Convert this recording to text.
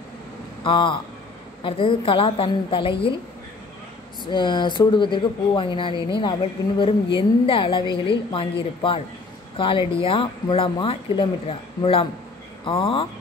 ஆ. அடுத்தது கலா தன் தலையில் சூடுவதற்கு பூ வாங்கினாள் எனில் அவள் பின்வரும் எந்த அளவைகளில் வாங்கியிருப்பாள்? காலடியா, முழமா, கிலோமீட்டரா? முழம். ஆ.